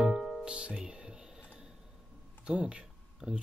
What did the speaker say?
Ça y est. Donc, un autre.